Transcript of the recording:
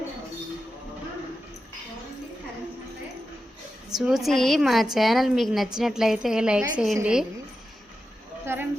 చూసి మా ఛానల్ మీకు నచ్చినట్లయితే లైక్ చేయండి.